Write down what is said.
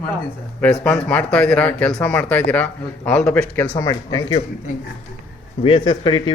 ಮಾಡ್ತೀನಿ sir. Response ಮಾಡ್ತಾ ಇದ್ದೀರಾ, ಕೆಲಸ ಮಾಡ್ತಾ ಇದ್ದೀರಾ. All the best, ಕೆಲಸ ಮಾಡಿ. Thank you. Thank you. VSS ಕಡಿ TV.